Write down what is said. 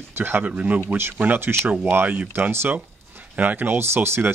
To have it removed, which we're not too sure why you've done so. And I can also see that.